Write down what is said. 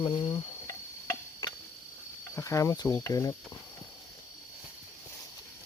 มัน ราคามันสูงเกินครับ